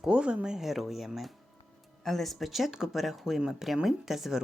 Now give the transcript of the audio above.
Казковими героями. Але спочатку порахуємо прямим та зворотним.